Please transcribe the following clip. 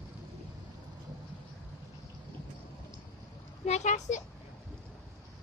Can I cast it?